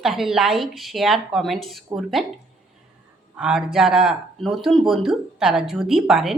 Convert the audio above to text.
তাহলে like, share, comments করবেন। আর যারা নতুন বন্ধু তারা যদি পারেন।